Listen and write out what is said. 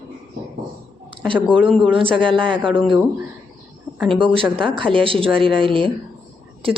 अशा गोळून गोळून सगळ्या लाया काढून घेऊ आणि बघू शकता खाली अशी ज्वारी राहिली आहे.